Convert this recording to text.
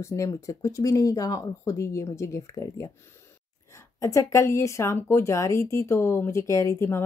उसने मुझसे कुछ भी नहीं कहा और ख़ुद ही ये मुझे गिफ्ट कर दिया। अच्छा, कल ये शाम को जा रही थी तो मुझे कह रही थी मामा।